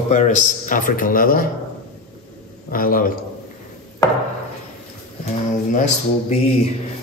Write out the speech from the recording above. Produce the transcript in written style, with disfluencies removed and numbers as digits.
Paris African leather. I love it. And next will be